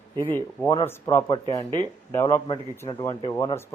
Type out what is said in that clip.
ఇది owners property అండి. డెవలప్మెంట్కి ఇచ్చినటువంటి ఓనర్స్.